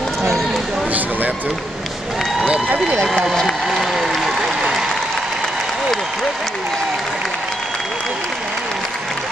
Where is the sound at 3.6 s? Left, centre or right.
Centre.